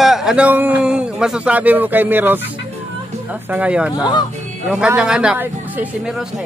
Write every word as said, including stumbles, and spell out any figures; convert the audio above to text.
Anong masasabi mo kay Miros sa ngayon? Na yung kanyang anak. Mahal ko kasi si Miros ay.